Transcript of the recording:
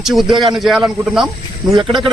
మంచి ఉద్యోగాన్ని చేయాలనుకుంటున్నాం. నువ్వు ఎక్కడెక్కడ.